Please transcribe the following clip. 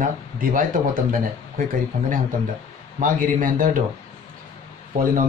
Divide ꯇꯧꯕ ꯃꯇꯝꯗꯅꯦ ꯑꯩꯈꯣꯏ ꯀꯔꯤ ꯐꯪꯒꯅꯤ ꯍꯥꯏꯕ ꯃꯇꯝꯗ ꯃꯥꯒꯤ ꯔꯤꯃꯦꯟꯗꯔꯗꯣ।